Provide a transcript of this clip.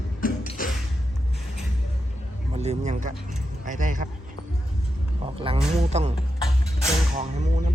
บ่ลืมหยังก็ไปได้ครับ ออกหลังหมู่ต้องเบิ่งของให้หมู่นำ